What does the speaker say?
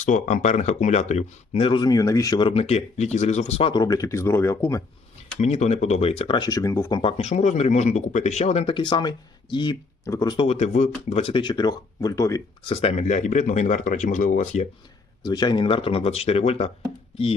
100 амперних акумуляторів. Не розумію, навіщо виробники літій залізофосфату роблять ті здорові акуми. Мені то не подобається. Краще, щоб він був в компактнішому розмірі, можна докупити ще один такий самий і використовувати в 24 вольтовій системі для гібридного інвертора, чи, можливо, у вас є звичайний інвертор на 24 вольта. І